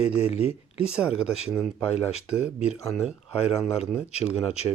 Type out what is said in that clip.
ABD'li lise arkadaşının paylaştığı bir anı hayranlarını çılgına çevirdi.